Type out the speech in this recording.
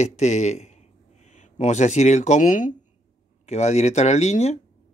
Vamos a decir el común, que va directo a la línea.